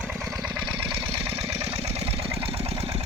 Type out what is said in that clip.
(no speech)